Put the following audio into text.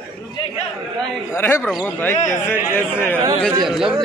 अरे प्रमोद भाई कैसे कैसे?